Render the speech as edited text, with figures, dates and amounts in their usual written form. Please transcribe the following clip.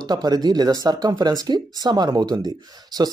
వృత్త పరిధి లేదా సర్కంఫరెన్స్కి సమానమవుతుంది. సో